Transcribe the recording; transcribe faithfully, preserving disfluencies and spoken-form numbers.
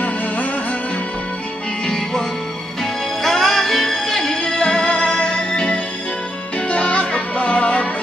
Iiwan kahit kailan. Dapat.